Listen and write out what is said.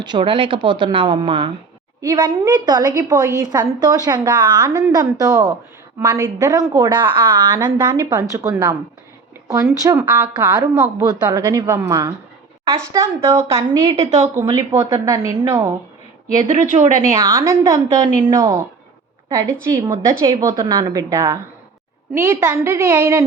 చూడలేకపోతున్నావమ్మా. ఇవన్నీ తొలగిపోయి సంతోషంగా ఆనందంతో మనిద్దరం కూడా ఆ ఆనందాన్ని పంచుకుందాం. కొంచెం ఆ కారు మబ్బు తొలగనివ్వమ్మా. కష్టంతో కన్నీటితో కుమిలిపోతున్న నిన్ను ఎదురు చూడని ఆనందంతో నిన్ను తడిచి ముద్ద చేయబోతున్నాను బిడ్డ. నీ తండ్రిని అయిన.